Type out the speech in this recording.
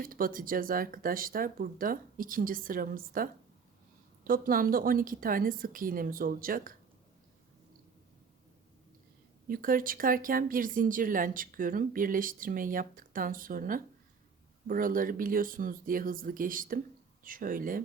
Çift batacağız arkadaşlar burada ikinci sıramızda. Toplamda 12 tane sık iğnemiz olacak. Yukarı çıkarken bir zincirle çıkıyorum. Birleştirmeyi yaptıktan sonra buraları biliyorsunuz diye hızlı geçtim. Şöyle.